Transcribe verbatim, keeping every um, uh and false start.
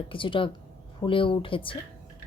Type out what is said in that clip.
কিছুটা ফুলেও উঠেছে।